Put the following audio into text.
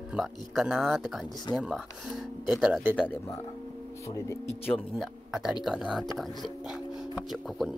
まあいいかなーって感じですね。まあ、出たら出たで、まあ、それで一応みんな当たりかなーって感じで。一応ここに。